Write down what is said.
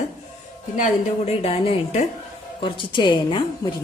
പിന്നെ അതിന്റെ കൂടെ ഇടാനായിട്ട് കുറച്ച് ചേന, മുരിങ്ങ.